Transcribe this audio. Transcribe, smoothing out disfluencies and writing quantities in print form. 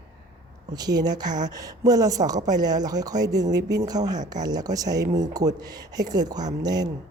โอเคนะคะ เมื่อเราสอดเข้าไปแล้วเราค่อยๆ ดึงริบบิ้นเข้าหากัน แล้วก็ใช้มือกดให้เกิดความแน่น